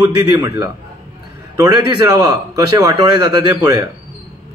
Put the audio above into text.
बुद्धी दी म्हटला. थोडे दीस रावा, कशे वाटोळे जाता ते पळया.